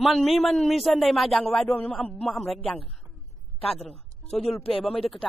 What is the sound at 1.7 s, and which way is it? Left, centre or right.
Speech, centre.